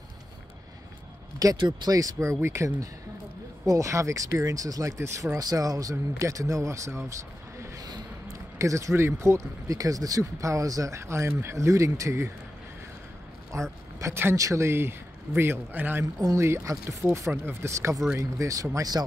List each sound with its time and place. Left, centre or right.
1.4 s speech: right
8.5 s speech: right
13.5 s speech: right
16.3 s speech: right